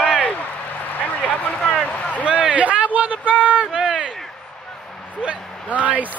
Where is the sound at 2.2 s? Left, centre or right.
Right.